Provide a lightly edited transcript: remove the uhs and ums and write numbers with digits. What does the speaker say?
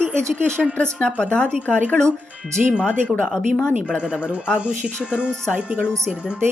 Education ಟ್ರಸ್ಟ್ನ ಪದಾಧಿಕಾರಿಗಳು, G Madegowda ಅಭಿಮಾನಿ ಬಳಗದವರು ಹಾಗೂ ಶಿಕ್ಷಕರು, ಸಾಹಿತಿಗಳು ಸೇರಿದಂತೆ.